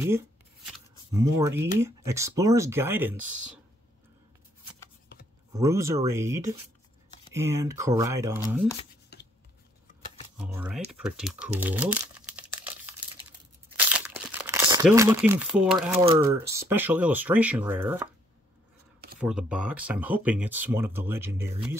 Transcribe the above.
Morty, Explorer's Guidance, Roserade, and Koraidon. All right, pretty cool. Still looking for our special illustration rare for the box. I'm hoping it's one of the legendaries.